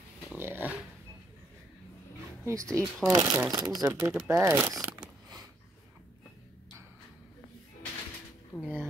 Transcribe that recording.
Yeah. I used to eat plantains. These are bigger bags. Yeah.